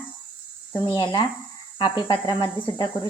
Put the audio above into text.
तुम्ही याला आप्पे पात्रामध्ये सुद्धा करू.